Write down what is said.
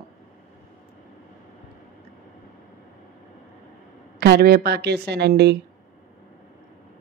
కరివేపాకు వేసానండి.